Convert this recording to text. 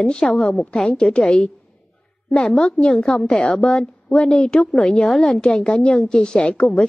Sau hơn một tháng chữa trị. Mẹ mất nhưng không thể ở bên, Wendy trút nỗi nhớ lên trang cá nhân chia sẻ cùng với.